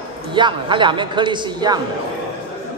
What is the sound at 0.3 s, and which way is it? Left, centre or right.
A man's voice, centre.